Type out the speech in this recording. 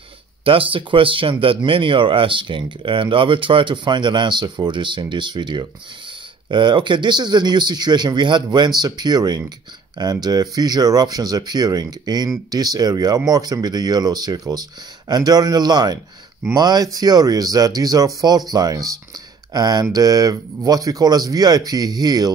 That's the question that many are asking, and I will try to find an answer for this in this video. Okay, this is the new situation. We had vents appearing and fissure eruptions appearing in this area. I marked them with the yellow circles, and they are in a line. My theory is that these are fault lines, and what we call as VIP hill.